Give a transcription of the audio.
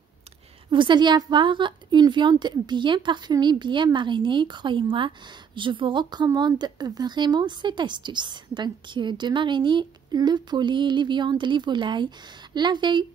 Vous allez avoir une viande bien parfumée, bien marinée, croyez-moi, je vous recommande vraiment cette astuce. Donc, de mariner le poulet, les viandes, les volailles la veille.